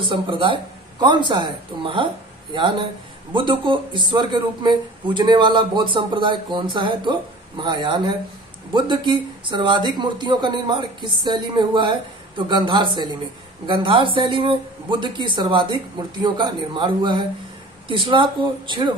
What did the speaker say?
संप्रदाय कौन सा है? तो महायान है। बुद्ध को ईश्वर के रूप में पूजने वाला बौद्ध संप्रदाय कौन सा है? तो महायान है। बुद्ध की सर्वाधिक मूर्तियों का निर्माण किस शैली में हुआ है? तो गंधार शैली में। गंधार शैली में बुद्ध की सर्वाधिक मूर्तियों का निर्माण हुआ है। तृष्णा को क्षीण।